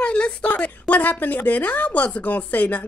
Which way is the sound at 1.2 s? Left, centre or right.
Left.